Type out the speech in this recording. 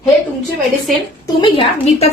हे तुमची मेडिसिन तुम्ही घ्या, मी तर.